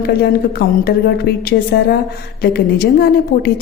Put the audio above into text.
కళ్యాణ్కు కౌంటర్గా ట్వీట్ చేశారా, లేక నిజంగానే పోటీ